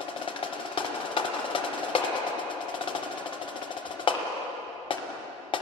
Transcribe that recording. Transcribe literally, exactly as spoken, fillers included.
(no speech)